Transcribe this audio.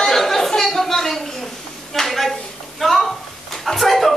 Prstínek od maminky. No nevadí. No, a co je to?